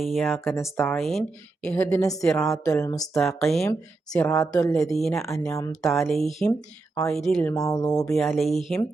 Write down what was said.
ഇയ്യാക നസ്തഈൻ ഇഹ്ദിന സിറാത്തുൽ മുസ്തഖീം സിറാത്തുൽ ലദീന അൻഅംത അലൈഹിം ഗൈറിൽ മഗ്ളൂബി അലൈഹിം.